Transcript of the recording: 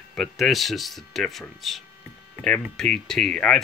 But this is the difference. MPT. I've